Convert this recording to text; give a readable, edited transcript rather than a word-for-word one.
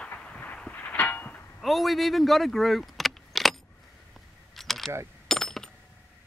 Oh, we've even got a group. Okay.